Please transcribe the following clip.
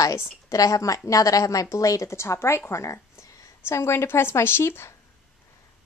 Now that I have my blade at the top right corner. So I'm going to press my sheep.